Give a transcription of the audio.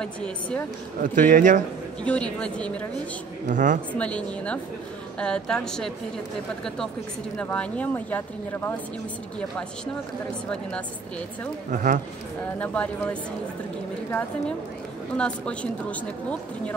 Одессе. Тренер? Юрий Владимирович Смольянинов. Также перед подготовкой к соревнованиям я тренировалась и у Сергея Пасечного, который сегодня нас встретил. Набаривалась и с другими ребятами. У нас очень дружный клуб.